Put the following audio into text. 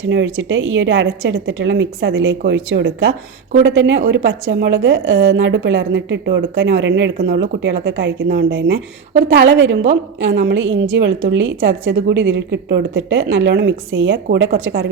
ഒഴിച്ചിട്ട് ഈ ഒരു അരച്ചെടുത്തിട്ടുള്ള മിക്സ് അതിലേക്ക് ഒഴിച്ചു കൊടുക്കുക. കൂടെ തന്നെ ഒരു പച്ചമുളക് നടു പിളർന്നിട്ട് ഇട്ട് കൊടുക്കുക. ഞാൻ ഒരെണ്ണം എടുക്കുന്നുള്ളൂ, കുട്ടികളൊക്കെ കഴിക്കുന്നതുകൊണ്ട് തന്നെ. ഒരു തള വരുമ്പോൾ നമ്മൾ ഇഞ്ചി വെളുത്തുള്ളി ചതച്ചത് കൂടി ഇതിലേക്ക് ഇട്ട് കൊടുത്തിട്ട് നല്ലോണം മിക്സ് ചെയ്യുക. കൂടെ കുറച്ച് കറി.